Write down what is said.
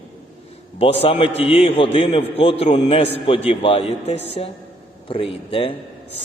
Бо саме тієї години, в котру не сподіваєтеся, прийде.